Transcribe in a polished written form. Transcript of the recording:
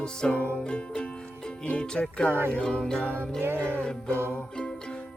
Są i czekają na mnie, bo.